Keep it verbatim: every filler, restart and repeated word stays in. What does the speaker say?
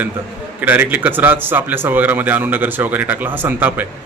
की डायरेक्टली कचराच आपल्या सभागृहामध्ये आणून नगरसेवकांनी टाकला, हा संताप आहे.